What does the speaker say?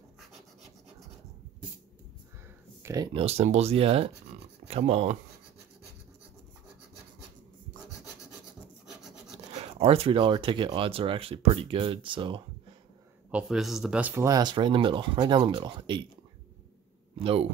Okay, no symbols yet. Come on. Our $3 ticket odds are actually pretty good, so hopefully this is the best for last, right in the middle, right down the middle. 8. No.